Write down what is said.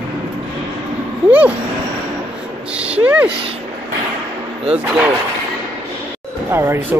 Woo! Sheesh. Let's go. Alrighty, so